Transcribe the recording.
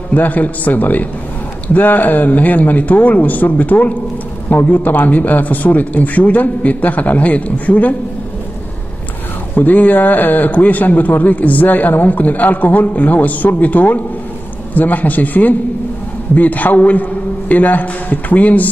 داخل الصيدلية. ده اللي هي ال mannitol وال sorbitol، موجود طبعا بيبقى في صوره infusion، بيتاخد على هيئة infusion. ودي equation بتوريك إزاي أنا ممكن الالكوهول اللي هو السوربيتول زي ما إحنا شايفين بيتحول إلى Tweens.